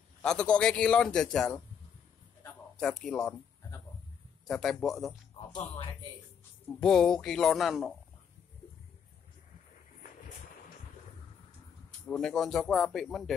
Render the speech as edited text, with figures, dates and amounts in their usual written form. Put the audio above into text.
Tak tukoke kilon jajal. Cat kilon. Cat tembok to. Apa mereke? Mbo kilonan no. Nggone koncoku apik men.